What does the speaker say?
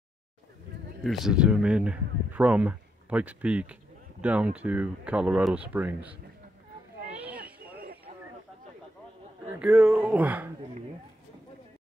Here's the zoom in from Pikes Peak down to Colorado Springs. Here we go.